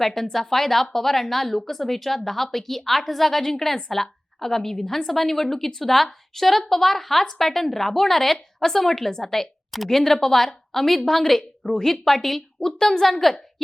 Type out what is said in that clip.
पॅटर्नचा फायदा पवारांना लोकसभेच्या 10 पैकी 8 जागा जिंकण्यात झाला. आगामी विधानसभा निवडणुकीत सुद्धा शरद पवार हाच पॅटर्न राबवणार आहेत असं म्हटलं जात आहे. युगेंद्र पवार, अमित भांगरे, रोहित पाटील, उत्तम जानकर.